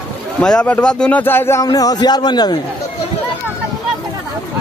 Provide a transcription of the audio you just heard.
मजा बेटवा दोनों चाहे से हमने होशियार बन जावे।